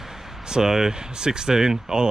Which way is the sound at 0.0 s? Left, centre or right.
Centre.